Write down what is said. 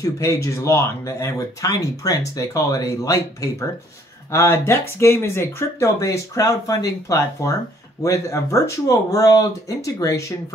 Pages long, and with tiny prints, they call it a light paper. DexGame is a crypto-based crowdfunding platform with a virtual world integration.